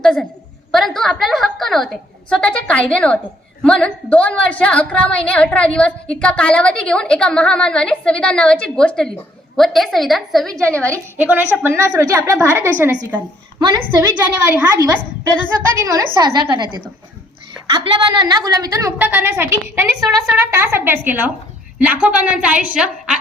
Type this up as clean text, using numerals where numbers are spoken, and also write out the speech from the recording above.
झाले, परंतु आपल्याला हक्क नव्हते, स्वतःचे कायदे नव्हते. म्हणून 2 वर्ष 11 महिने 18 दिवस इतका कालावधी घेऊन एका महामानवाने संविधान नावाची गोष्ट लिहिली व ते संविधान 26 जानेवारी 1950 रोजी आपल्या भारत देशाने स्वीकारले. म्हणून 26 जानेवारी हा दिवस प्रजासत्ताक दिन म्हणून साजरा करण्यात येतो. आपल्या बांधवांना गुलामीतून मुक्त करण्यासाठी त्यांनी 16-16 तास अभ्यास केला हो. लाखो बांधवांचं आयुष्य.